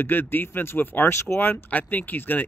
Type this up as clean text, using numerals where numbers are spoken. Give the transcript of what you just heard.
A good defense with our squad, I think he's going to